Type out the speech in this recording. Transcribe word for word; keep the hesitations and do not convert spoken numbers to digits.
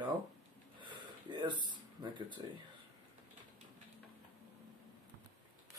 Yes, nekecej.